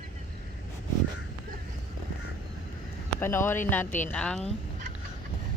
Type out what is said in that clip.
Panoorin natin ang